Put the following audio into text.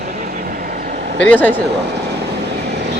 பெரிய சைஸ் இருக்கும்.